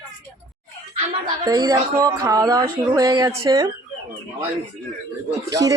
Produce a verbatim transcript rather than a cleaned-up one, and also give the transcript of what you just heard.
তো এই দেখো, খাওয়া দাওয়া শুরু হয়ে গেছে। খিদে।